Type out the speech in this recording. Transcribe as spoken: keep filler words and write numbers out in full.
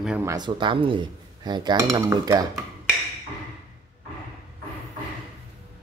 Ha, mã số tám gì, hai cái năm mươi k.